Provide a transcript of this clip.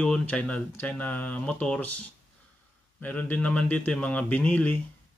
China Motors. Meron din naman dito yung mga Benelli.